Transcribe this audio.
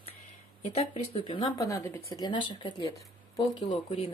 Итак, приступим. Нам понадобится для наших котлет полкило куриного.